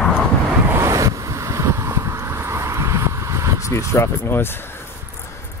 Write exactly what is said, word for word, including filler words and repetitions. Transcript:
Excuse traffic noise.